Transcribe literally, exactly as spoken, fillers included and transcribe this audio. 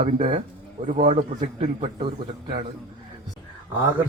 അതിന്റെ ഒരുപാട് പ്രൊജക്റ്റിൽപ്പെട്ട ഒരു പ്രൊജക്റ്റാണ്. ആകർഷ.